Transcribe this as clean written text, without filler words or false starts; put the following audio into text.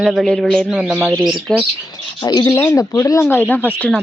நல்லா வெளிர் வெளிர்னு வந்த மாதிரி இருக்குது. இதில் இந்த புடலங்காய் தான் ஃபஸ்ட்டு நான்.